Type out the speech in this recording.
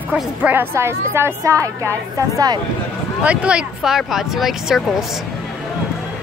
Of course, it's bright outside. It's outside, guys. It's outside. I like the flower pots. They're like circles.